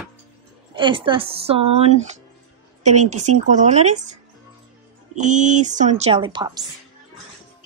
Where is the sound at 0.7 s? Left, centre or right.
Centre.